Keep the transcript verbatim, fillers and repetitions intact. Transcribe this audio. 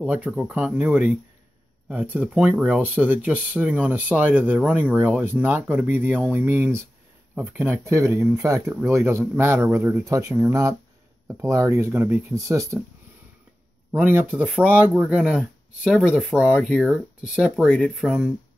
electrical continuity uh, to the point rail, so that just sitting on the side of the running rail is not going to be the only means of connectivity. In fact, it really doesn't matter whether they're touching or not. The polarity is going to be consistent. Running up to the frog, we're going to sever the frog here to separate it from